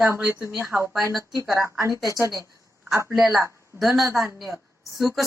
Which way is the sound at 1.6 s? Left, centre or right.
Right.